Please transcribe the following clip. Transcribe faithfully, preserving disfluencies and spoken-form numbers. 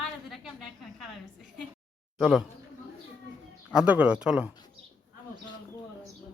চলো আদর করো, চলো।